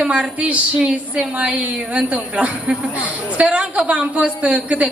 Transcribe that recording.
Martiș și se mai întâmplă. Sperăm că v-am fost cât de